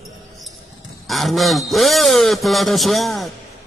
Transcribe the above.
Arnold, oh, floater shot.